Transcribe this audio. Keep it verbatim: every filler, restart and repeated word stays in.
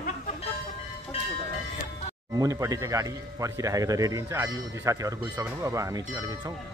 मुनिपट्टि चाहिँ गाडी पर्खिराखेको छ, रेडी हुन्छ। आधी उधी साथीहरू गइसक्नुभयो, अब हामी चाहिँ अलिकति छौँ।